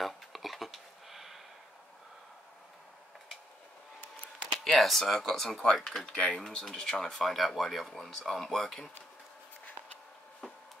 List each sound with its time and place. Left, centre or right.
0.0 s a sound: centre
4.6 s speech: centre
6.0 s speech: centre